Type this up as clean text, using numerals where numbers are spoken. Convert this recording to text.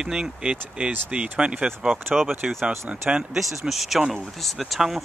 Evening. It is the 25th of October 2010. This is Mszczonów. This is the town